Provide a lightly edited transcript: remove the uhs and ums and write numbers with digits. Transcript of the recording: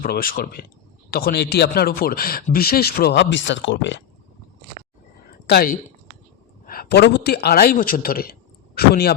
প্রবেশ করবে, তখন এটি আপনার উপর বিশেষ প্রভাব বিস্তার করবে। তাই পরবর্তী 2.5 বছর ধরে শনি।